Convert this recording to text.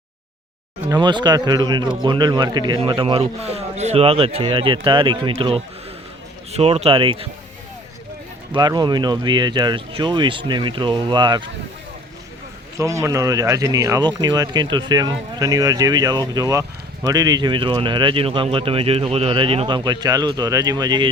નમસ્કાર ખેડૂત મિત્રો, ગોંડલ માર્કેટ યાર્ડમાં તમારું સ્વાગત છે. આજે તારીખ મિત્રો 16 તારીખ, 12મો મહિનો 2024ને મિત્રો વાર સોમવારના રોજ આજની આવકની વાત કરીએ તો સેમ શનિવાર જેવી જ આવક જોવા મળી રહી છે મિત્રો. અને હરાજીનું કામકાજ તમે જોઈ શકો છો, હરાજીનું કામકાજ ચાલુ. તો હરાજીમાં જઈએ.